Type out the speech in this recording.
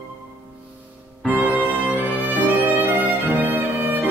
(no speech)